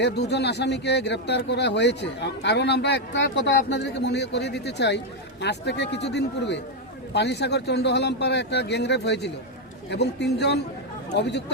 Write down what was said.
দুজন আসামিকে গ্রেপ্তার করা হয়েছে। কারণ আমরা একটা কথা আপনাদেরকে মনে করিয়ে দিতে চাই, আজ থেকে কিছুদিন পূর্বে পানিসাগর চন্দ্রহালামপাড়া একটা গ্যাংরেপ হয়েছিল এবং তিনজন অভিযুক্ত।